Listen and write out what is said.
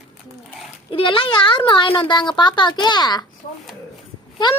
இது எல்லாம் யாரும்மா வாங்கிட்டு வந்தாங்க பாப்பாவுக்கு? ஏம்மா?